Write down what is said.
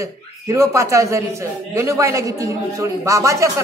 हिरवं पाताळ जरीचं, गेलूबाईला किती हिरवी चोळी बाबाच्या.